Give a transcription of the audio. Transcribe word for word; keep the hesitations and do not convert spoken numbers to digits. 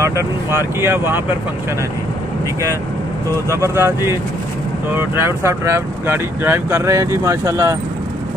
Garden marquee है, वहाँ पर फंक्शन है जी, ठीक है। तो ज़बरदस्त जी। तो ड्राइवर साहब ड्राइव गाड़ी ड्राइव कर रहे हैं जी माशाल्लाह।